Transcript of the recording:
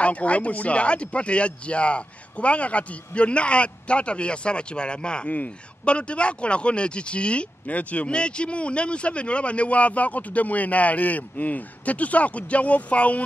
Uncle we musaayi. Anti party yajja kubanga kati byonna taata bye yasaba Kibalama, bano tebakolako n'ekiki. N'ekimu. N'ekimu. Ne Museveni olaba ne waavaako tudde mu NRM, tetusobola kugjawo.